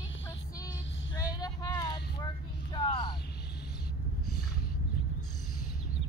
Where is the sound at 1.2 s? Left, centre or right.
Centre.